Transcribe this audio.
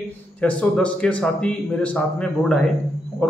610 के साथ ही मेरे साथ में बोर्ड आए और।